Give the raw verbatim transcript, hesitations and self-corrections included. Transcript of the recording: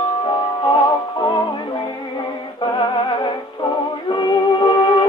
are calling me back to you.